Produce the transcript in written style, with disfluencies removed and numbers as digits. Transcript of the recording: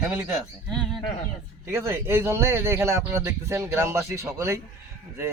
ফ্যামিলিতে আছে। ঠিক আছে, এই জন্য এই যে এখানে আপনারা দেখতেছেন গ্রামবাসী সকলেই যে।